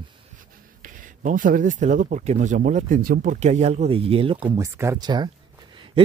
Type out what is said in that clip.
Vamos a ver de este lado porque nos llamó la atención porque hay algo de hielo como escarcha.